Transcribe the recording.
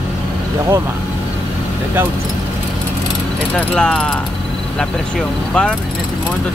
De goma, de caucho. Esta es la presión. Un bar en este momento.